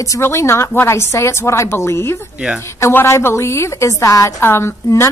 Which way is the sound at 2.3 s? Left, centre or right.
Centre.